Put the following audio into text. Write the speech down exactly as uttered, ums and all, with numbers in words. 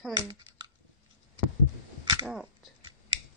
Coming out.